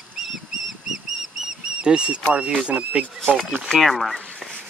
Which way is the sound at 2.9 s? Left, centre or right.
Right.